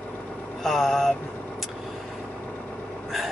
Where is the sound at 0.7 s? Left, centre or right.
Centre.